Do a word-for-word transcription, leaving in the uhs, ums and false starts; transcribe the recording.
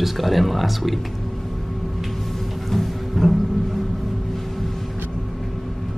Just got in last week.